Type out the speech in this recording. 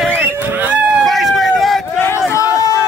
Race win!